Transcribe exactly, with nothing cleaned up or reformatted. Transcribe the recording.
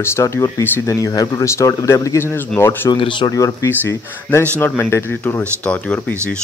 Restart your P C, then you have to restart. If the application is not showing restart your P C, then it's not mandatory to restart your P C.